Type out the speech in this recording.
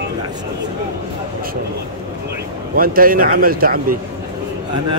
العسكري. ما شاء الله. وأنت أين عملت عمي؟ أنا.